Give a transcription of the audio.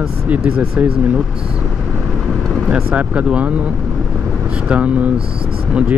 E 16 minutos. Nessa época do ano, estamos no dia